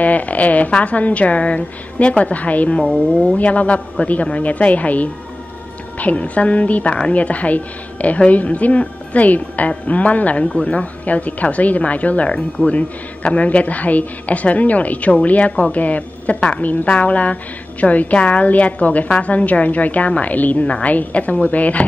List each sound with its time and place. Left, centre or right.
0.0 s a woman's voice: left
2.7 s a woman's voice: left